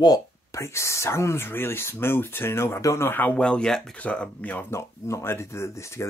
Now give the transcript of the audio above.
What? But it sounds really smooth turning over. I don't know how well yet because I've not edited this together.